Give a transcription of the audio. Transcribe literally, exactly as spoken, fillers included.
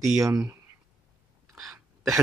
The um the